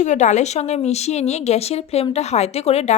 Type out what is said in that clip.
ডালের সঙ্গে মিশিয়ে নিয়ে গ্যাসের ফ্লেমটা হাইতে করে।